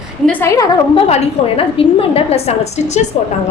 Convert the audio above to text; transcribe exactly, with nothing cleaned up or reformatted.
இந்த சைடு ஆனால் ரொம்ப வலிக்கும். ஏன்னா அது பின்மண்டை ப்ளஸ் அங்கே ஸ்டிச்சஸ் போட்டாங்க.